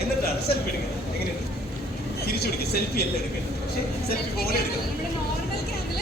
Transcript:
എന്നിട്ടാണ് സെൽഫി എടുക്കുന്നത്. എങ്ങനെയുണ്ട്? തിരിച്ചു പിടിക്കുക. സെൽഫി അല്ല എടുക്കേണ്ടത്, പക്ഷേ സെൽഫി പോലെ എടുക്കണം. നമ്മുടെ നോർമൽ.